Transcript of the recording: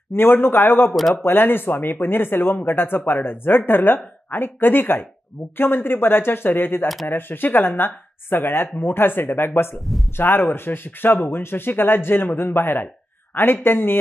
निवडणूक आयोगापुढं पलानीस्वामी पनीरसेल्वम गटाचं पारडं जड ठरलं आणि कधी काळी मुख्यमंत्री पदाच्या शर्यतीत असणाऱ्या शशिकलांना सगळ्यात मोठा सेटबॅक बसला. 4 वर्ष शिक्षा भोगून शशिकला जेलमधून बाहेर आली आणि त्यांनी